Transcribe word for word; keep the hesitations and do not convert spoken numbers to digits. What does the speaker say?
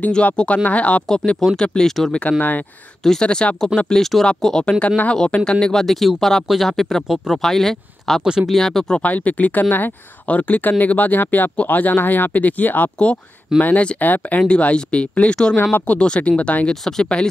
जो आपको करना है, आपको अपने फ़ोन के प्ले स्टोर में करना है। तो इस तरह से आपको अपना प्ले स्टोर आपको ओपन करना है। ओपन करने के बाद देखिए ऊपर आपको जहाँ पे प्रोफाइल है, आपको सिंपली यहाँ पे प्रोफाइल पे क्लिक करना है और क्लिक करने के बाद यहाँ पे आपको आ जाना है। यहाँ पे देखिए आपको manage app and device पे प्ले स्टोर में हम आपको दो सेटिंग बताएंगे। तो सबसे पहली।